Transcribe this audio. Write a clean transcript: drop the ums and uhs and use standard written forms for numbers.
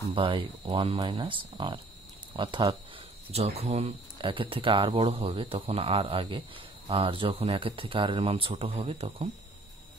By one minus r। অর্থাৎ যখন একের থেকে আর বড় হবে তখন আর আগে, আর যখন একের থেকে আর এর মান ছোট হবে তখন।